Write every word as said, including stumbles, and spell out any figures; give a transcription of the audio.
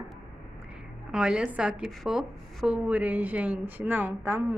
Olha só que fofura, gente. Não, tá muito.